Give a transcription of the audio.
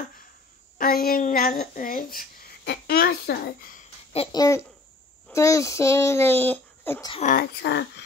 Onion nugget roots, and also if you do see the attire.